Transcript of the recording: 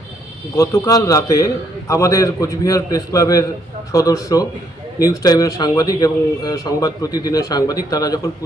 গতকাল রাতে আমাদের কোচবিহার প্রেস ক্লাবের সদস্য, নিউজ টাইমের সাংবাদিক এবং সংবাদ প্রতিদিনের সাংবাদিক, তারা যখন